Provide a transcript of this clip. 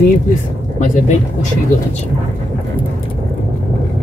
Simples, mas é bem aconchegante.